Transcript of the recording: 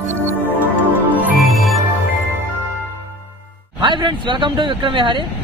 Hi friends, welcome to Vikram Vihari.